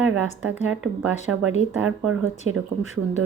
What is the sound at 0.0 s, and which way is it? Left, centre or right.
A woman's voice, right.